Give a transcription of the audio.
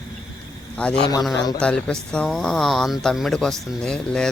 అది మనం ఎంత అలిపిస్తామో అంత అమ్మిడికి వస్తుంది.